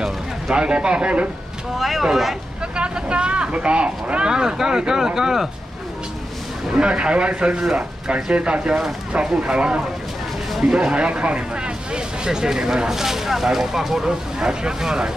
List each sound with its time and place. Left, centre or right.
0.0 s speech: centre
1.8 s speech: centre
2.7 s speech: right
6.7 s speech: right
10.5 s speech: centre
12.3 s speech: centre
14.4 s speech: centre